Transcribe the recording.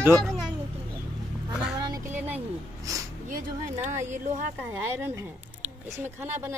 बनाने के लिए। खाना बनाने के लिए नहीं, ये जो है ना ये लोहा का है, आयरन है, इसमें खाना बना।